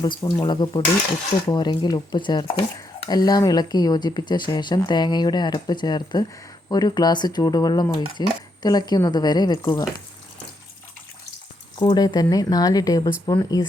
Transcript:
Spoon മുളക് പൊടി, ഉപ്പ് പോരെങ്കിൽ ഉപ്പ് ചേർത്ത് എല്ലാം ഇളക്കി യോജിപ്പിച്ച ശേഷം തേങ്ങയുടെ അരപ്പ് ചേർത്ത് ഒരു ഗ്ലാസ് ചൂടുവെള്ളം ഒഴിച്ച് തിളയ്ക്കുന്നത് വരെ വെക്കുക. കൂടെ തന്നെ 4 ടേബിൾ സ്പൂൺ ഈ